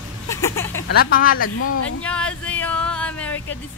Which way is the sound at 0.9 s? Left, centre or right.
Left.